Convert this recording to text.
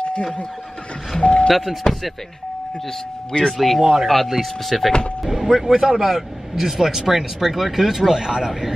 Nothing specific. Just weirdly, oddly specific. We thought about just like spraying the sprinkler because it's really hot out here.